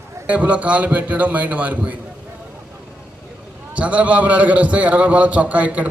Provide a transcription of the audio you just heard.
లో కాలు పెట్టడం మైండ్ మారిపోయింది. చంద్రబాబు నాయుడు గారు వస్తే ఎర్రగొండపాలెం చొక్కా ఇక్కడ.